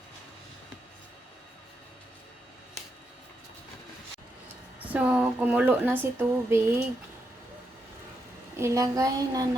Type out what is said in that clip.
So, kumulo na si tubig. Ilagay na.